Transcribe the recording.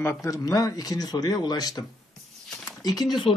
Parmaklarımla ikinci soruya ulaştım. İkinci soru.